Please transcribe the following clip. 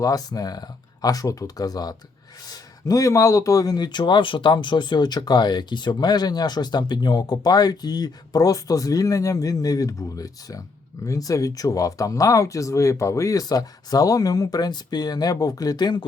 Власне, а що тут казати? Ну і мало того, він відчував, що там щось його чекає, якісь обмеження, щось там під нього копають, і просто звільненням він не відбудеться. Він це відчував. Там Наутіз випав, Іса. Загалом йому, в принципі, небо в клітинку.